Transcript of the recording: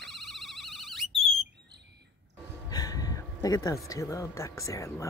Look at those two little ducks there. I love